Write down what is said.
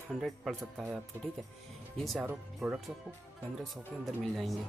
100 पड़ सकता है आपको, ठीक है। ये चारों प्रोडक्ट्स आपको 1500 के अंदर मिल जाएंगे।